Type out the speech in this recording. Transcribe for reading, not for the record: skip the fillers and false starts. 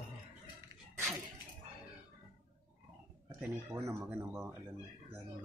Kai. Haka ne fa wannan maganan bawan Allah nan. Zalun.